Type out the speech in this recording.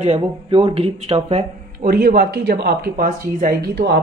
जो है वो pure grip stuff है और ये वाकई जब आपके पास चीज़ आएगी तो आप।